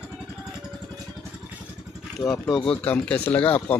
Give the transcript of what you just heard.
तो आप लोगों को काम कैसा लगा आपको।